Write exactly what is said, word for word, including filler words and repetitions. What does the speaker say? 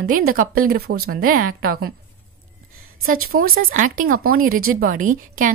வந்து இந்த கப்பல்ங்கிற ஃபோர்ஸ் வந்து ஆக்ட் ஆகும். Such forces acting upon a rigid body can.